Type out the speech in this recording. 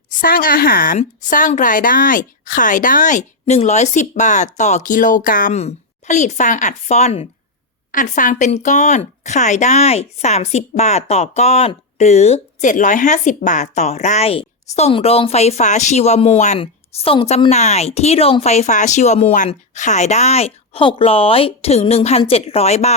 สร้างอาหาร สร้างรายได้ ขายได้ 110 บาทต่อกิโลกรัม ผลิตฟางอัดฟ่อน อัดฟางเป็นก้อน ขายได้ 30 บาทต่อก้อน หรือ 750 บาทต่อไร่ ส่งโรงไฟฟ้าชีวมวล ส่งจำหน่ายที่โรงไฟฟ้าชีวมวล ขายได้ 600 ถึง 1,700 บาท